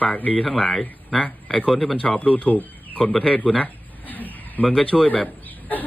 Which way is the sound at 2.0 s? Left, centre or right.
Left.